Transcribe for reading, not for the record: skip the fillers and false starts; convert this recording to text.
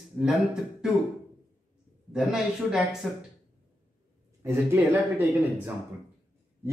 length 2, then I should accept. Is it clear? Let me take an example.